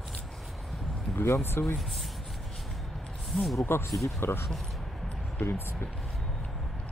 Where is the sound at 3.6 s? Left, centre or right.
Left.